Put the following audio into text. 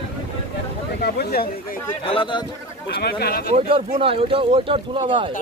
ওইটার বোনাই, ওইটার দুলা ভাই।